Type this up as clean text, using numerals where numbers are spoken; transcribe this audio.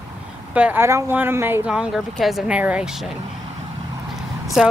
But I don't want them made longer because of narration. So.